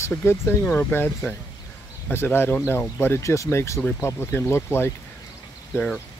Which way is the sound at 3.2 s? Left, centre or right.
Left.